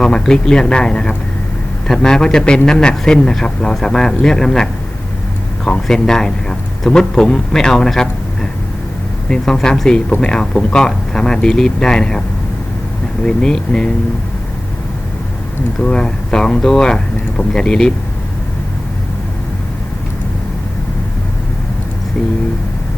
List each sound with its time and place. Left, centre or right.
0.0 s speech: centre
9.3 s speech: centre
13.2 s speech: centre
15.8 s speech: centre